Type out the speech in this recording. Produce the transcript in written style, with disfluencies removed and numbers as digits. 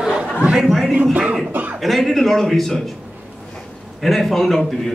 Why do you hide it? And I did a lot of research. And I found out the real